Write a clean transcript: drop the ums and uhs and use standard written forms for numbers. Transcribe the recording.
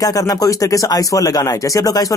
क्या करना है, आपको इस तरीके से आइस वॉल लगाना है। जैसे आप लोग आइस वॉल